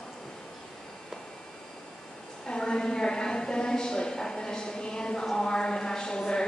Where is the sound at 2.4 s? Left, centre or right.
Centre.